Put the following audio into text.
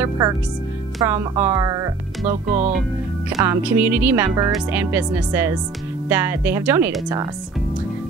Perks from our local community members and businesses that they have donated to us.